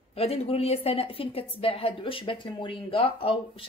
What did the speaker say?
غادي تقولوا لي سناء فين كتباع هاد عشبه المورينغا او.